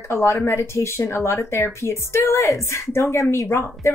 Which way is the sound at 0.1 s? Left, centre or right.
Left.